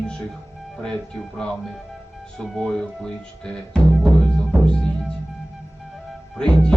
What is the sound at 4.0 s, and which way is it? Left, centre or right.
Music, centre.